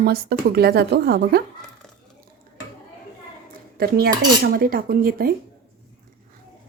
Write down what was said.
मस्त फुगला जातो हा बघा. तर मी आता याच्यामध्ये टाकून घेत आहे.